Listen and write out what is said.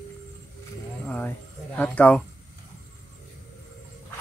Rồi, hết câu.